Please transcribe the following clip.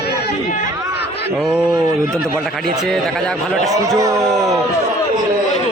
ও দুর্দান্ত বলটা কাটিয়েছে, দেখা যাক ভালো একটা সুযোগ।